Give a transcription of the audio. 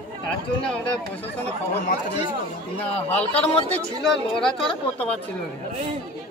তার জন্য আমরা প্রশাসনে খবর দিচ্ছি। না, হালকার মধ্যে ছিল, লড়াচড়া করতে পারছিল না।